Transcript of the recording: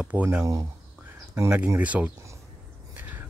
Po ng naging result.